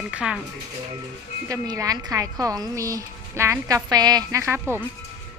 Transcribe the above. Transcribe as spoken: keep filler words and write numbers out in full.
ข้าง ก็มีร้านขายของมีร้านกาแฟนะคะผม